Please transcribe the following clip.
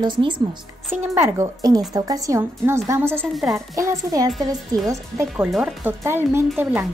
Los mismos. Sin embargo, en esta ocasión nos vamos a centrar en las ideas de vestidos de color totalmente blanco.